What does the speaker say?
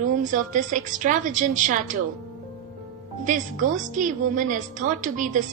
Rooms of this extravagant chateau. This ghostly woman is thought to be the